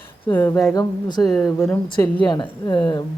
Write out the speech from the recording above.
വേഗം ഇവനും ചെല്ലുകയാണ്.